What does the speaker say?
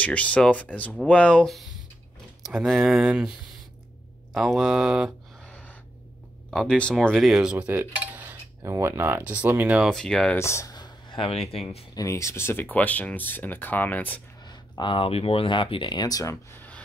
Yourself as well. And then I'll do some more videos with it and whatnot. Just let me know if you guys have any specific questions in the comments. I'll be more than happy to answer them.